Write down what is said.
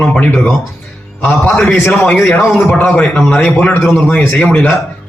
பண்ணிட்டு இருக்கோம். பார்த்துருப்பீங்க, சிலம்பம் இங்கே இடம் வந்து பற்றாக்குறை. நம்ம நிறைய பொருள் எடுத்துட்டு வந்திருந்தோம், இங்கே செய்ய முடியல.